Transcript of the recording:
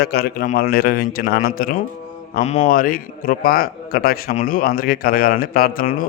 కార్యక్రమాలు నిర్వహించిన అనంతరం అమ్మవారి కృపా కటాక్షములు అందరికీ కలగాలని ప్రార్థనలు.